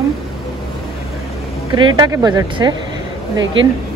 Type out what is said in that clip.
Creta के budget से, लेकिन।